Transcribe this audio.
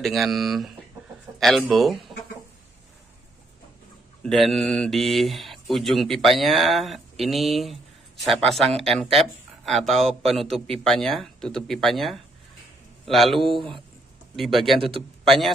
Dengan elbow, dan di ujung pipanya ini saya pasang end cap atau penutup pipanya, tutup pipanya. Lalu di bagian tutup pipanya